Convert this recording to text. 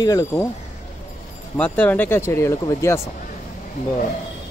செடிகளுக்கும் மற்ற வெண்டைக்காய் செடிகளுக்கும் வித்தியாசம். ரொம்ப.